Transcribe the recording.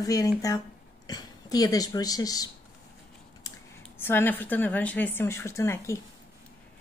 Ver então, Dia das Bruxas. Sou Ana Fortuna, vamos ver se temos fortuna aqui.